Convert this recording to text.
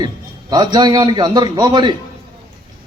రాజ్యాంగానికి అందరూ లోబడి.